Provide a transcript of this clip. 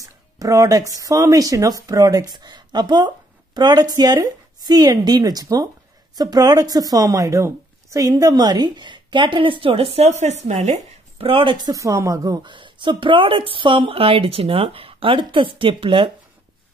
Products, formation of products. அப்போ products யாரு? C and டின்னு வச்சுப்போம். So products form ஆயிடும். ஸோ இந்த மாதிரி கேட்டலிஸ்டோட சர்ஃபேஸ் மேலே ப்ராடக்ட்ஸ் ஃபார்ம் ஆகும். So products form ஆயிடுச்சுன்னா அடுத்த ஸ்டெப்ல